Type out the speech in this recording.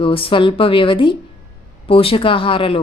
స్వల్ప వ్యవధి పోషకాహార.